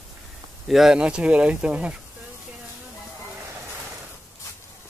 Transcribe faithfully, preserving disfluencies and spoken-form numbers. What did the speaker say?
Ya de noche hubiera visto mejor.